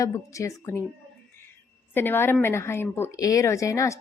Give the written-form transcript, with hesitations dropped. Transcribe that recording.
Book చేసుకుని శనివారం మినహాయింపు ఏ రోజైనా.